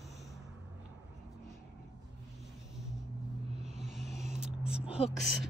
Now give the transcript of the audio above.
Some hooks.